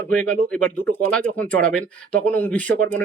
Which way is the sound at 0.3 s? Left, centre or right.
Centre.